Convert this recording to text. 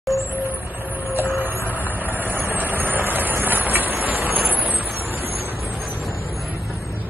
(no speech)